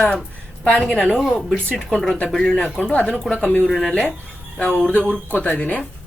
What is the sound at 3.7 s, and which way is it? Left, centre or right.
Speech, centre.